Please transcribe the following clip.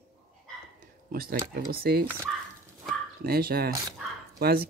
Vou mostrar aqui pra vocês, né? Já quase.